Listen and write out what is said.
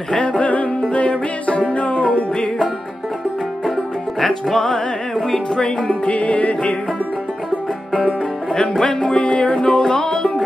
Heaven there is no beer. That's why we drink it here. And when we're no longer